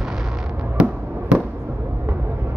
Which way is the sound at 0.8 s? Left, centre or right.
Centre.